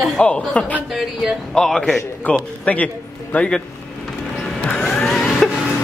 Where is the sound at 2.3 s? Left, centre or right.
Centre.